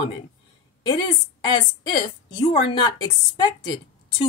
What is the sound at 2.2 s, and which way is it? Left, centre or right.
Speech, centre.